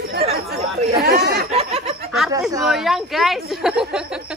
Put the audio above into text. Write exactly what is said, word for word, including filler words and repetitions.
Artis goyang, guys.